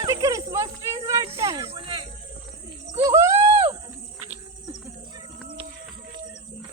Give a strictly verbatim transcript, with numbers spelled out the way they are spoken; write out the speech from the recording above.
ते Christmas trees वाटतंय. कुहू.